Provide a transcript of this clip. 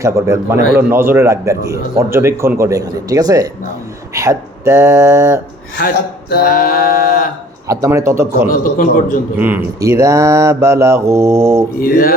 করবে মানে হলো নজরে রাখবে আর কি, পর্যবেক্ষণ করবে এখানে, ঠিক আছে? হাত্তা, হাত্তা, হাত্তা মানে ততক্ষণ, ততক্ষণ পর্যন্ত। ইদা বালাগু, ইযা।